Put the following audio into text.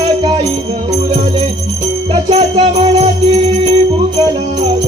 काही न उरले, तशाच म्हणती भूक.